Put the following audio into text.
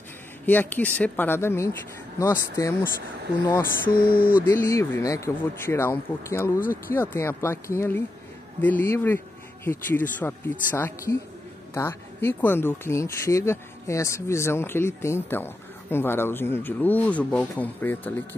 E aqui separadamente nós temos o nosso delivery, né? Que eu vou tirar um pouquinho a luz aqui, ó, tem a plaquinha ali, delivery, retire sua pizza aqui, tá? E quando o cliente chega, é essa visão que ele tem então, ó, um varalzinho de luz, o balcão preto ali que